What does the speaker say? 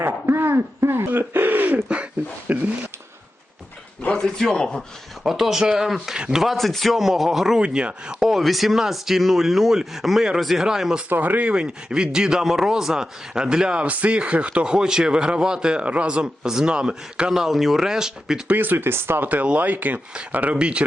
27-го. Отож, 27 грудня о 18:00 ми розіграємо 100 гривень від Діда Мороза для всіх, хто хоче вигравати разом з нами. Канал New Resh, підписуйтесь, ставте лайки, робіть.